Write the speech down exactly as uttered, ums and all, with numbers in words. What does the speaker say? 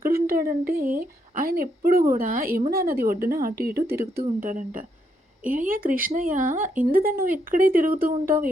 ఎక్కడుంటాడంటే ఆయన ఎప్పుడు కూడా యమునా నది ఒడ్డున అటు ఇటు తిరుగుతూ ఉంటాడంట. ఏమయ్యా కృష్ణయ్య, ఎందుకని నువ్వు ఇక్కడే తిరుగుతూ ఉంటావు?